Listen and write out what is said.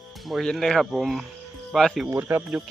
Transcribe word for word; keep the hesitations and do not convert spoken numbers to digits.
บ่เห็นเลยครับผม ว่าสิอูดครับอยู่